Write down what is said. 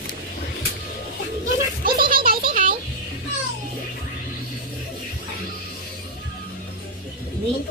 You say hi daw, you say hi.